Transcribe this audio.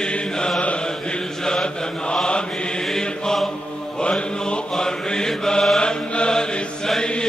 دلجة عميقة، ولنقربن للسيد.